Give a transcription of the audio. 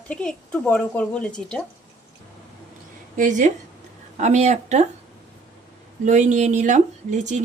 থেকে একটু বড় করব লেচিটা। এই যে আমি একটা লই নিয়ে নিলাম, লেচি।